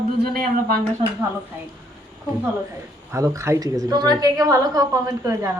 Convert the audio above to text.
দুজনেই আমরা পাঙ্গাস মাছ ভালো খাই, খুব ভালো খাই। ভালো খাই, ঠিক আছে। তোমরা কে কে ভালো খাও কমেন্ট করে জানাও।